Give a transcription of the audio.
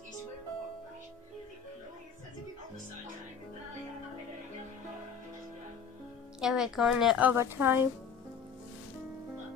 And we're going it over time.